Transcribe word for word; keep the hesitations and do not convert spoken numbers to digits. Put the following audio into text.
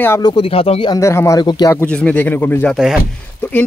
मैं आप लोग को दिखाता हूँ कि अंदर हमारे को क्या कुछ इसमें देखने को मिल जाता है। तो इन।